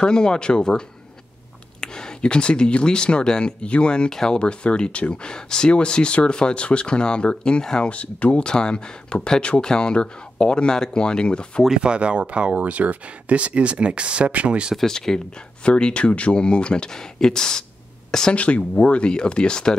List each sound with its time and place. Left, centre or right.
0.0 s speech: centre
4.1 s speech: centre
4.4 s speech: left
7.9 s speech: left
11.7 s speech: right
14.9 s speech: centre
15.6 s speech: left
18.3 s speech: left